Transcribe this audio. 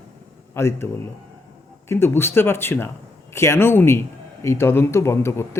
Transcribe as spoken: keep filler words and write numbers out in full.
আদিত্য বলল, কিন্তু বুঝতে পারছি না কেন উনি এই তদন্ত বন্ধ করতে।